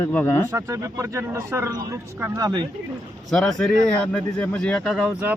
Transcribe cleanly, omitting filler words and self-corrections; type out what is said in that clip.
बघा. ऊसाचं बी प्रचंड सर नुकसान झालंय. सरासरी ह्या नदीच्या म्हणजे एका गावचा.